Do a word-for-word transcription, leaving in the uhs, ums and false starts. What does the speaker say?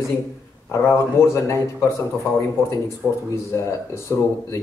Using around more than ninety percent of our import and export with uh, through the.